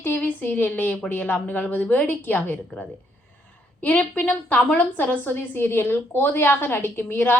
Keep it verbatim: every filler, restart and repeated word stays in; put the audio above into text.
TV சீரியல்லே இப்படியெல்லாம் நிகழ்வது வேடிக்கையாக இருக்கிறது. இருப்பினும் தமிழும் சரஸ்வதி சீரியலில் கோதையாக நடிக்கும் மீரா.